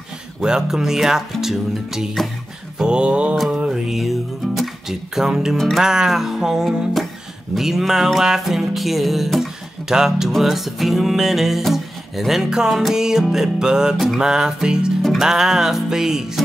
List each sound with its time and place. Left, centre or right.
0.4 s music: centre
2.8 s music: centre
3.4 s speech: centre
5.8 s music: centre